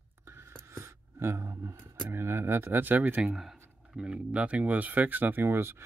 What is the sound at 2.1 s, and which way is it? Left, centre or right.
Speech, right.